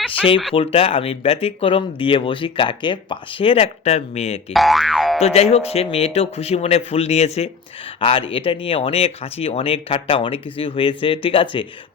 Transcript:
সেই ফুলটা আমি ব্যতিক্রম দিয়ে বসি কাকে, পাশের একটা মেয়েকে। তো যাই হোক, সে মেয়েটাও খুশি মনে ফুল নিয়েছে। আর এটা নিয়ে অনেক হাসি, অনেক ঠাট্টা, অনেক কিছুই হয়েছে, ঠিক আছে।